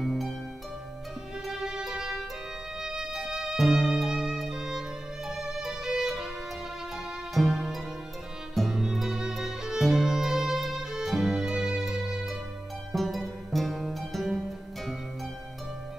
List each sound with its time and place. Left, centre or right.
0.0 s music: centre
1.4 s music: centre
7.3 s music: centre